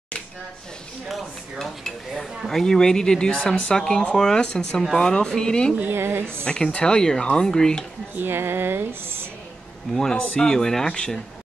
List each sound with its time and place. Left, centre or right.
1.6 s speech: centre
5.9 s speech: right
6.4 s speech: centre
8.1 s a woman's voice: right
10.1 s speech: left
10.4 s speech: centre